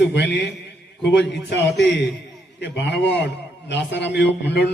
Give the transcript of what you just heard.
ભાઈની ખૂબ જ ઈચ્છા હતી કે ભાણવડ દાસારામ યુવક મંડળ.